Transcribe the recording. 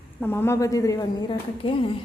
ನಮ್ಮಮ್ಮ ಬಂದಿದ್ರು ಇವಾಗ ನೀರು ಹಾಕೋಕ್ಕೆ.